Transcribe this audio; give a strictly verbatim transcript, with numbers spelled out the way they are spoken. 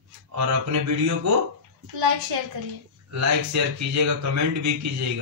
और अपने वीडियो को लाइक शेयर करिए। लाइक शेयर कीजिएगा, कमेंट भी कीजिएगा।